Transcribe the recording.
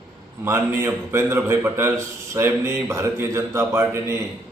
માનનીય ભૂપેન્દ્રભાઈ પટેલ સાહેબની ભારતીય જનતા પાર્ટીની.